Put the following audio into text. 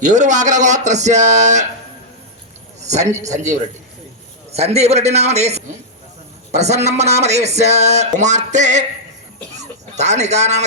ఏరువాకరగోత్రస్య సంజీవ్ రెడ్డి సందీప్ రెడ్డి నామధేయ ప్రసన్నమ్మ నామధేయస్య కుమార్తె తానికా నామ.